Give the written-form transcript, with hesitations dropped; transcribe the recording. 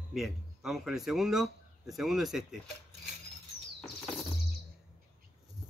Bien, vamos con el segundo. El segundo es este.